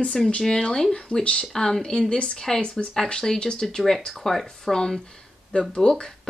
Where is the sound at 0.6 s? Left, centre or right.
Left.